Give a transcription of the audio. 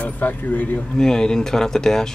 Factory radio. Yeah, he didn't cut out the dash.